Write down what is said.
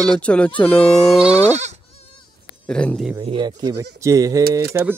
चलो चलो चलो, रंधी भैया के बच्चे हैं सब।